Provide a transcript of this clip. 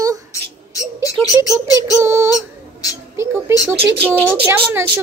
Piku Piku Piku Piku Piku Piku, কেমন আছো?